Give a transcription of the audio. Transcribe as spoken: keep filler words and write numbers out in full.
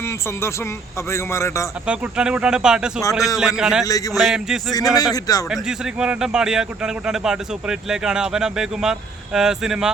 സന്തോഷം അഭയകുമാരേട്ടാ. അപ്പൊ കുട്ടനാട് കുട്ടനാട് പാട്ട് സൂപ്പർ പാട്ട് വൻ ഹിറ്റിലേക്ക് ഹിറ്റിലേക്കാണ്. നമ്മുടെ പോയി. എം ജി സിനിമയും ഹിറ്റാവട്ടെ. എം ജി ശ്രീകുമാരേട്ടൻ പാടിയ കുട്ടനാട് കുട്ടനാട് പാട്ട് സൂപ്പർ ഹിറ്റിലേക്കാണ്. അവൻ അഭയകുമാർ ആ, സിനിമ.